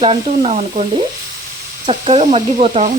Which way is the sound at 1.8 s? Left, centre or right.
Right.